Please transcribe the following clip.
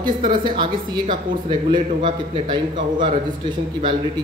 किस तरह से आगे सीए का कोर्स रेगुलेट होगा, कितने टाइम का होगा, रजिस्ट्रेशन की वैलिडिटी।